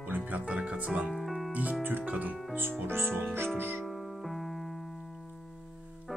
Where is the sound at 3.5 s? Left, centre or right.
Right.